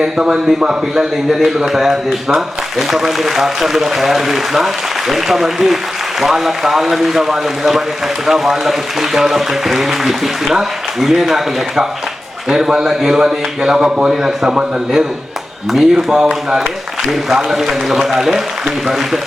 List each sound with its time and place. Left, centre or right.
0.0 s a man's voice: centre